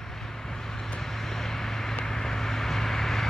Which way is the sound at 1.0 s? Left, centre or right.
Centre.